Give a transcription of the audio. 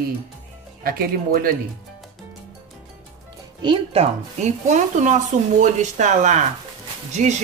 Aquele molho ali. Então, enquanto o nosso molho está lá